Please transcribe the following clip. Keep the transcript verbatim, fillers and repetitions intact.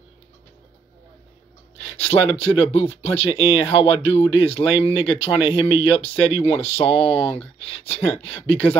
Slide up to the booth, punching in how I do this. Lame nigga trying to hit me up, said he want a song. Because